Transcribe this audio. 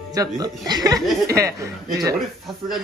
ちょっと。いや、俺さすがに。